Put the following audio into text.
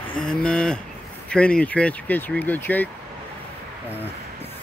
And training and transfer kits are in good shape.